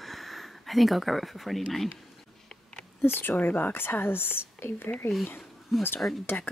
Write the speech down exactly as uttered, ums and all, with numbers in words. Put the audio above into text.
I think I'll grab it for forty-nine. This jewelry box has a very almost Art Deco.